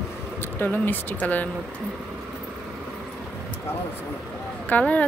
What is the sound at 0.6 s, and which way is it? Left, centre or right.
Speech, left.